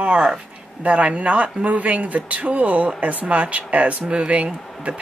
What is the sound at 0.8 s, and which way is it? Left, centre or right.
Speech, right.